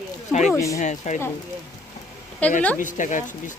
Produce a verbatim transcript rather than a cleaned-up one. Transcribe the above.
Sari pin, হ্যাঁ, sari pin. এগুলো? একশো বিশ টাকা, একশো বিশ।